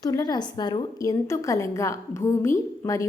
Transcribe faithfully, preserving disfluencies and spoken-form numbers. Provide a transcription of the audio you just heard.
తులరాశి వారు ఎంతో కాలంగా భూమి మరియు